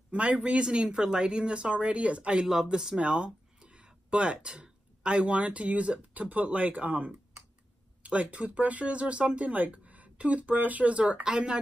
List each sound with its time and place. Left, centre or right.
0.1 s speech: right
2.4 s speech: centre
3.0 s speech: right
11.2 s speech: centre